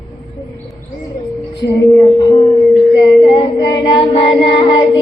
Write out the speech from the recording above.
Jaya Bharat. Jana Gana Mana.